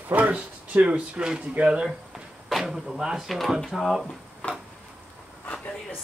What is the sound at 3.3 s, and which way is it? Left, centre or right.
Speech, centre.